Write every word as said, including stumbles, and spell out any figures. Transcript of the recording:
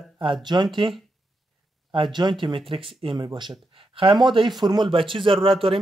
Adjoint adjoint matrix A می باشد. خی ما در این فرمول به چی ضرورت داریم؟